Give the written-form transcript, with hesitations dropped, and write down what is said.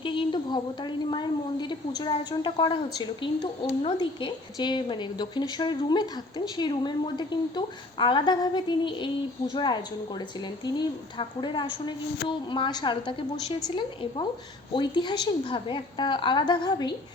কিন্তু ভবতারিণী মায়ের মন্দিরে পুজোর আয়োজনটা করা হচ্ছিল, কিন্তু অন্যদিকে যে মানে দক্ষিণেশ্বরের রুমে থাকতেন সেই রুমের মধ্যে কিন্তু আলাদাভাবে তিনি এই পুজোর আয়োজন করেছিলেন। তিনি ঠাকুরের আসনে কিন্তু মা সারদাকে বসিয়েছিলেন এবং ঐতিহাসিকভাবে একটা আলাদাভাবেই।